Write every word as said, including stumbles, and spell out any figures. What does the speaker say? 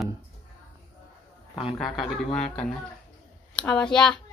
Tangan kakak dimakan ya. Awas ya.